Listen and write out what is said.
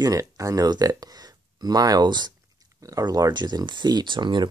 Unit. I know that miles are larger than feet, so I'm going to